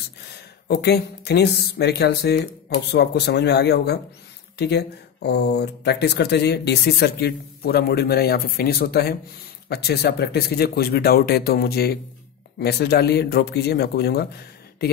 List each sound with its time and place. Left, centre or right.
0.7 s speech: left